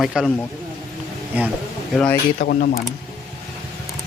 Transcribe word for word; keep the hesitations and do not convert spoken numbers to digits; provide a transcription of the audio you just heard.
May kalmot. Yan. Pero nakikita ko naman.